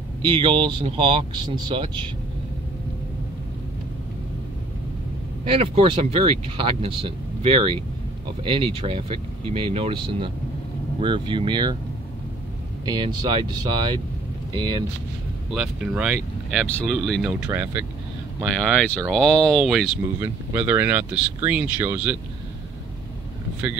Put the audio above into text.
Eagles and hawks and such. And of course, I'm very cognizant, very, of any traffic. You may notice in the rear view mirror and side to side and left and right, absolutely no traffic. My eyes are always moving, whether or not the screen shows it. I figure